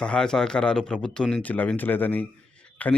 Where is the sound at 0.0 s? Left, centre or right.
Centre.